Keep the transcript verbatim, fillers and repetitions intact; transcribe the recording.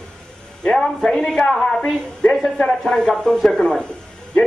एवं सैनिकाः अपि देशस्य रक्षणं कर्तुं शक्नुवन्ति।